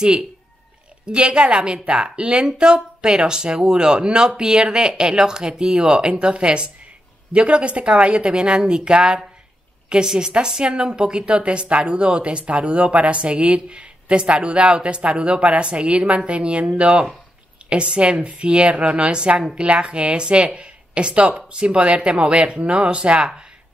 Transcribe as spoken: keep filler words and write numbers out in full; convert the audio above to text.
Sí, llega a la meta, lento pero seguro, no pierde el objetivo. Entonces, yo creo que este caballo te viene a indicar que si estás siendo un poquito testarudo o testarudo para seguir, testaruda o testarudo para seguir manteniendo ese encierro, ¿no? Ese anclaje, ese stop sin poderte mover, ¿no? O sea,